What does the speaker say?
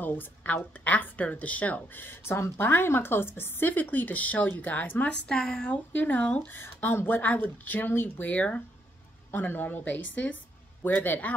Out after the show. So I'm buying my clothes specifically to show you guys my style, you know, what I would generally wear on a normal basis, wear that out.